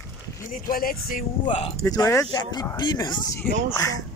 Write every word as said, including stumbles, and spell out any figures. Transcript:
Mais les toilettes, c'est où? Les toilettes? Faire pipi, monsieur.